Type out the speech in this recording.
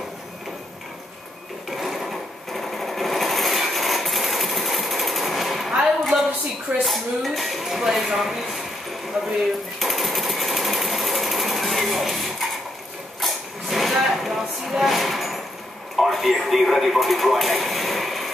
I would love to see Chris Smooth play zombies. I mean, see that? Y'all see that? RCXD ready for deployment.